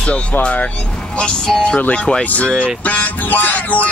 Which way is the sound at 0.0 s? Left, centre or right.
Left.